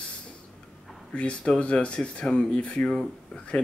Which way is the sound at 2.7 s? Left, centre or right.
Centre.